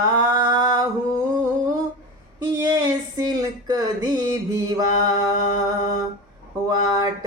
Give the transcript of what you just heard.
पाहू येशील कधी भिवा वाट.